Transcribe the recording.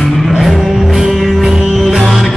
Roll, roll, roll.